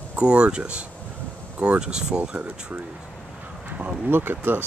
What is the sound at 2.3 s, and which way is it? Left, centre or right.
Speech, right.